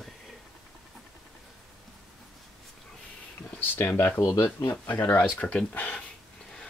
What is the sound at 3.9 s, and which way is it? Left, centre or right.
Speech, left.